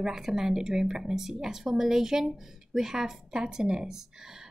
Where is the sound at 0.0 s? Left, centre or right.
Centre.